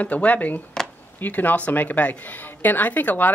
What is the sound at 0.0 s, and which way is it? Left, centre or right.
A woman's voice, left.